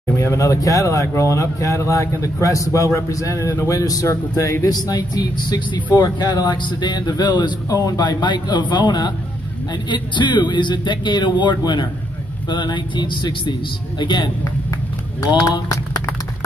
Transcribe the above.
And we have another Cadillac rolling up. Cadillac and the Crest well represented in the winner's circle today. This 1964 Cadillac Sedan DeVille is owned by Mike Avona, and it too is a decade award winner for the 1960s. Again, long